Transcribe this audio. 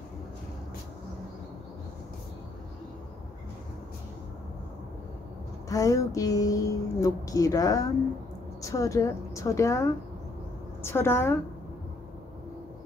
다육이 녹기란 철화.